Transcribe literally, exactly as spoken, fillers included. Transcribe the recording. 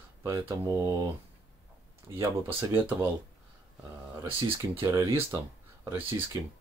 Поэтому я бы посоветовал э, российским террористам, российским.